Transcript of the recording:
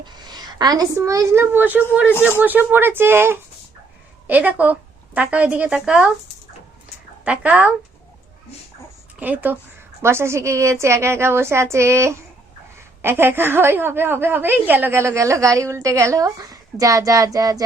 আনিস মহেশ না বসে পড়েছে, বসে পড়েছে। এই দেখো, তাকাও, এদিকে তাকাও, তাকাও। এই তো বসা শিখে গিয়েছে, একা একা বসে আছে, একা একা। ওই হবে হবে হবে, গেল গেল গেল, গাড়ি উল্টে গেল। যা যা যা যা।